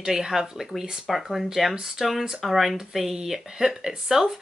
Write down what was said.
You do have like wee sparkling gemstones around the hoop itself.